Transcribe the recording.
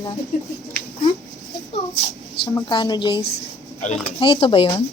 Ito. So, magkano, Jace? Alin yun? Ay, ito ba yun?